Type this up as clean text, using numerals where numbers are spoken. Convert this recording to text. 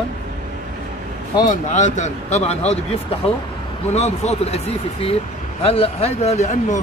هون عادة طبعا هودي بيفتحوا من هون بفوتوا القذيفه فيه. هلا هيدا لأنه.